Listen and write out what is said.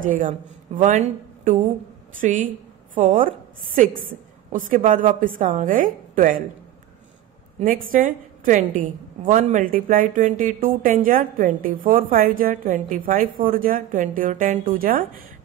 जाएगा 1 2 3 4 6, उसके बाद वापस कहाँ गए 12। नेक्स्ट है 20, 1 मल्टीप्लाई 20, 2 10 जा 20, 4 5 जा 20, 5 4 जा 20 और 10 2 जा।